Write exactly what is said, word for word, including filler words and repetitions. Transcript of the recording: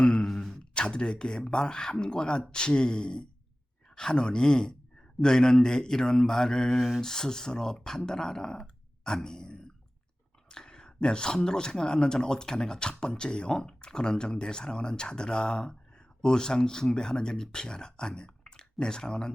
자들에게 말함과 같이 하노니 너희는 내 이런 말을 스스로 판단하라. 아멘. 네, 선으로 생각하는 자는 어떻게 하는가? 첫 번째요. 그런즉 내 사랑하는 자들아, 우상 숭배하는 일을 피하라. 아멘. 내 사랑하는.